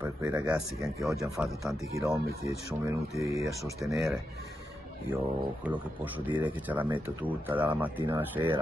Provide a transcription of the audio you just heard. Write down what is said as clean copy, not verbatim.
Per quei ragazzi che anche oggi hanno fatto tanti chilometri e ci sono venuti a sostenere, io quello che posso dire è che ce la metto tutta dalla mattina alla sera.